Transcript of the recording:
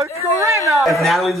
Corinna. If Natalie